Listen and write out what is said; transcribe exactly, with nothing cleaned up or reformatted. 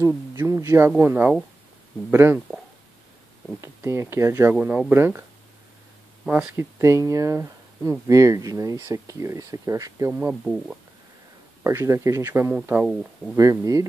De um diagonal branco, o que tem aqui é a diagonal branca, mas que tenha um verde, né? Isso aqui, ó, isso aqui eu acho que é uma boa. A partir daqui a gente vai montar o, o vermelho.